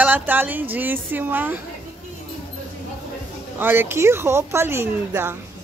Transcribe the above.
Ela tá lindíssima. Olha que roupa linda.